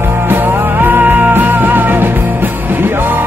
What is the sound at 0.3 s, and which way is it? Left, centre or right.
Music, right.